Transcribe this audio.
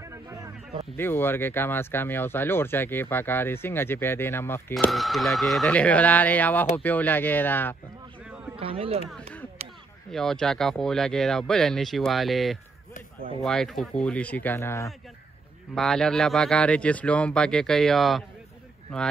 دې اوور کې کم از کم یو څلور چکې پکار دي، څنګه چې بیا دې نه مخکې لګېدلې وې، دا یوه خو پې ولګېده، یو چکه خو ولګېده، بله نشي والی، وایټ خو کولی شي که نه. بالر له پکار دی چې سلوم پکې کوي، نو.